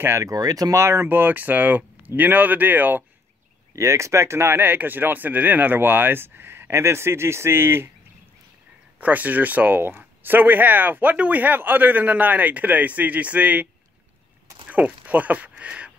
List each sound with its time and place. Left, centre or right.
0.2 s speech: right
0.7 s speech: right
3.7 s speech: right
8.9 s speech: right
14.7 s speech: right
15.5 s a sound: centre